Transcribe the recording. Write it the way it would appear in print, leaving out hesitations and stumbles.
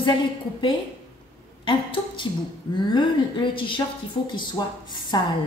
Vous allez couper un tout petit bout. Le t-shirt, il faut qu'il soit sale.